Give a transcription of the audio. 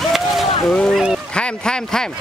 ថែមថែមថែម។